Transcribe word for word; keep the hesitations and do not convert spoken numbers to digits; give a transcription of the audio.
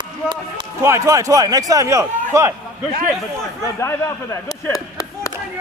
Twy, twy, twy. Next time, yo, twy. Good shit, but yo, dive out for that. Good shit.